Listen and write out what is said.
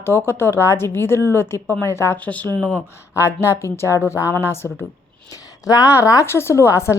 తోకతో రాజు వీధుల్లో తిప్పమని రాక్షసులను ఆజ్ఞాపించాడు రావణాసురుడు. రాక్షసులు అసలు.